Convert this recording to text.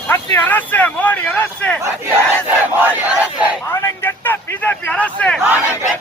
மத்திய அரசு, மோடி அரசு, மானங்கெட்ட பிஜேபி அரசு.